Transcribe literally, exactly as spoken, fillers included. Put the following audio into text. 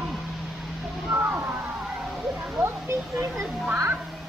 What species is that?